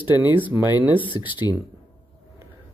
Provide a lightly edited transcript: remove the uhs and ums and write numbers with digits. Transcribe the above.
10 is minus 16.